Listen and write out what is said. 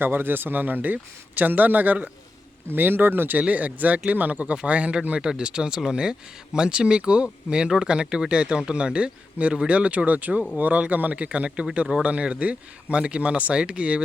Cover చేస్తున్నానండి. Chandanagar main road నుంచి వెళ్ళి ఎగ్జాక్ట్లీ మనకు ఒక 500 మీటర్ డిస్టెన్స్లోనే మంచి మీకు main road connectivity అయితే ఉంటుందండి. మీరు వీడియోలో చూడొచ్చు. ఓవరాల్గా మనకి కనెక్టివిటీ రోడ్ అనేది మనకి మన సైట్కి ఏ